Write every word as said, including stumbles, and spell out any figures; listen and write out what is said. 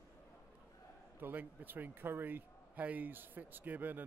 The link between Curry, Hayes, Fitzgibbon and